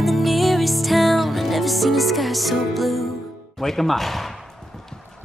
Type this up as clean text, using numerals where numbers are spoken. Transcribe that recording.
The nearest town, I never seen a sky so blue. Wake him up.